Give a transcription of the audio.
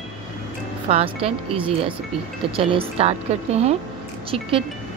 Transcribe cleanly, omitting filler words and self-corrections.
Fast and easy recipe. तो चलिए start करते हैं चिकन।